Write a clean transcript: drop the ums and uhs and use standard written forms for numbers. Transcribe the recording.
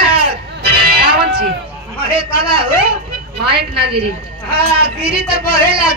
कावन छी? महे काला हो। मायक ना गिरी। हाँ, गिरी तो बहेला।